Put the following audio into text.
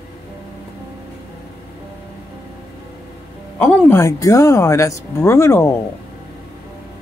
Oh my god, that's brutal.